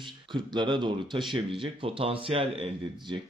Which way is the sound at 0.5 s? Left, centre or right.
Centre.